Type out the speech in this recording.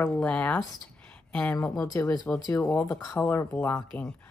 Last, and what we'll do is we'll do all the color blocking.